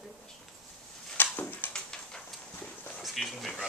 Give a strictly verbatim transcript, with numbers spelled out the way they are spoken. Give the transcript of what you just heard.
Prosecution may.